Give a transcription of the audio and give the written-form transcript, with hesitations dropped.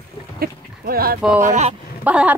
Por... Va a dejar.